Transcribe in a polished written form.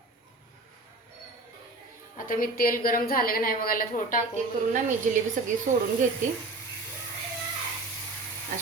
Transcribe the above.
आता मी तेल गरम झाले का नाही बघायला थोडं टाकून करून ना मी जिलेबी सगळी सोडून घेते.